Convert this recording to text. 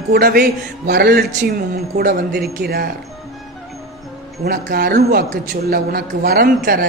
கூடவே வரலட்சுமியும் கூட வந்திருக்கிறார். உனக்கு அருள்வாக்கு சொல்ல, உனக்கு வரம் தர.